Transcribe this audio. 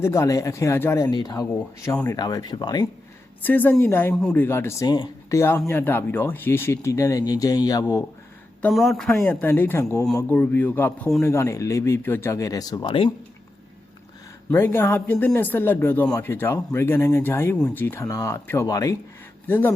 သစ်ကလည်းအခရာကျတဲ့အနေအထားကိုရောက်နေတာပဲဖြစ်ပါတယ်။စေ့စပ်ညှိနှိုင်းမှုတွေကတဆင့်တရားမျှတပြီးတော့ရေရှည်တည်တံ့တဲ့ငြိမ်းချမ်းရေးရဖို့သမ္မတထရန့်ရဲ့သန္နိဋ္ဌာန်ကိုမာကိုရူဘီယိုကဖုန်းထဲကနေအလေးပေးပြောကြားခဲ့တယ်ဆိုပါတယ်။အမေရိကန်ဟာပြင်သစ်နဲ့ဆက်လက်တွဲသွားမှာဖြစ်ကြောင်းအမေရိကန်နိုင်ငံခြားရေးဝန်ကြီးဌာနကပြောပါတယ်။ပြင်သစ်